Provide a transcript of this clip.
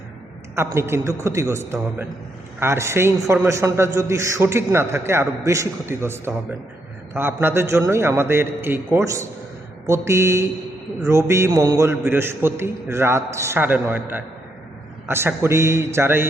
আপনি কিন্তু ক্ষতিগ্রস্ত হবেন। আর সেই ইনফরমেশনটা যদি সঠিক না থাকে, আরও বেশি ক্ষতিগ্রস্ত হবেন। তো আপনাদের জন্যই আমাদের এই কোর্স প্রতি রবি, মঙ্গল, বৃহস্পতি রাত 9:30টায়। আশা করি যারাই